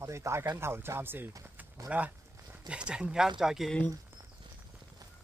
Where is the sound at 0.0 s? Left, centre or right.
Right; by 3.7 s centre.